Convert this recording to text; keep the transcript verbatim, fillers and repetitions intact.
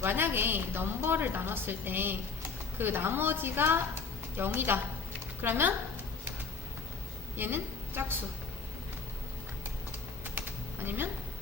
만약에 number를 나눴을 때 그 나머지가 영이다. 그러면 얘는 짝수. 아니면